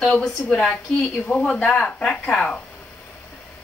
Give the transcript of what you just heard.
Então eu vou segurar aqui e vou rodar pra cá, ó.